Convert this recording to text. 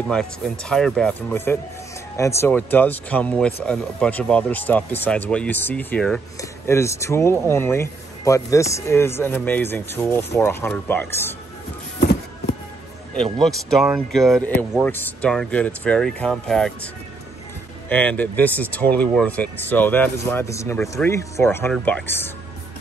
My entire bathroom with it. And so it does come with a bunch of other stuff besides what you see here. It is tool only, but this is an amazing tool for 100 bucks. It looks darn good. It works darn good. It's very compact, and this is totally worth it. So that is why this is number 3 for 100 bucks.